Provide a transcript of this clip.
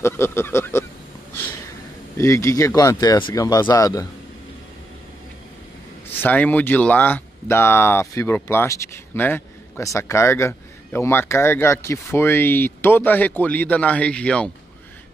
E o que que acontece, gambazada? Saímos de lá da Fibroplastic, né? Com essa carga. É uma carga que foi toda recolhida na região.